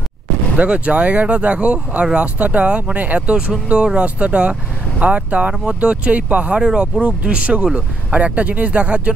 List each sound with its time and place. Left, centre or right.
0.6 s speech: right
6.6 s speech: right